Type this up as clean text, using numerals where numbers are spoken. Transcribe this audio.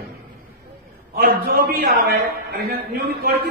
और जो भी आवे, अरे न्यू भी तोड़ के।